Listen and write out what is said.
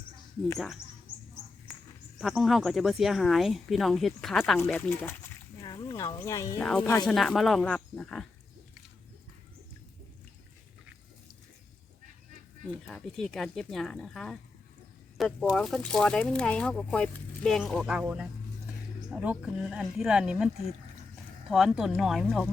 นี่จ้ะ ผักของเฮาก็จะบ่เสียหาย พี่น้องเฮ็ดขาตั้งแบบนี้จ้ะ หญ้ามันเหงาใหญ่ แล้วเอาภาชนะมารองรับนะคะ นี่ค่ะ วิธีการเก็บหญ้านะคะ แต่กอคันกอได้มันใหญ่เฮาก็ค่อยแบ่งออกเอานะ รกขึ้นอันที่ละนี่มันสิถอนต้นน้อยมันออก